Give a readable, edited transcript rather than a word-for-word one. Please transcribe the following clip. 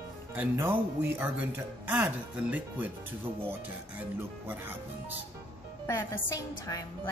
And now we are going to add the liquid to the water and look what happens. But at the same time,